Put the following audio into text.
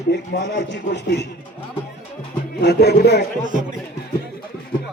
एक मानाची कुस्ती. आता कुठे?